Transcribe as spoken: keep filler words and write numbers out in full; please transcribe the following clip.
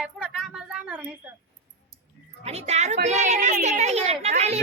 कुठं कामाला जाणार नाही सर. आणि दारू पियाले नसते तर ही घटना झाली.